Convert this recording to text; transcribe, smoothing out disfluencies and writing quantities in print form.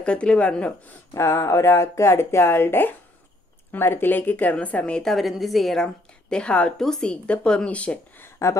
തുടക്കത്തിൽ പറഞ്ഞു, ഒരാൾക്ക് അടുത്ത ആളുടെ മരത്തിലേക്ക് കയറുന്ന സമയത്ത് അവരെന്ത് ചെയ്യണം? They have to seek the permission. അപ്പോൾ.